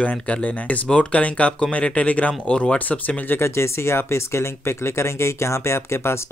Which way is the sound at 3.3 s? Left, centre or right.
Left.